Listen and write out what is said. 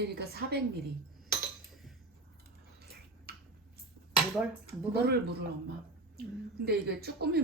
그러니까 400ml. 물을? 물을 엄마. 근데 이게 쭈꾸미.